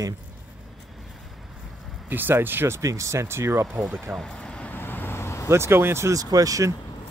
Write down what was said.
Besides just being sent to your Uphold account. Let's go answer this question.